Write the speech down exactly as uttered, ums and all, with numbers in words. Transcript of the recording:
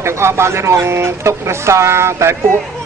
ទាំងអស់បានរងទុក្ខរសារតែពួក។